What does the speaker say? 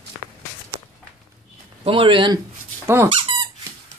Pomeranian, Pomo.